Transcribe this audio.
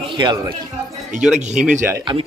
খেয়াল রাখি, এই যে ওরা ঘেমে যায়, আমি।